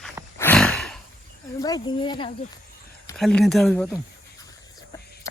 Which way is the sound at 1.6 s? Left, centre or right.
Centre.